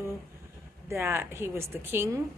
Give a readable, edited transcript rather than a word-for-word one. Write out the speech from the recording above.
that he was the king.